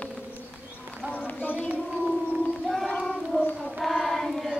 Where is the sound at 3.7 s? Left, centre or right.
Centre.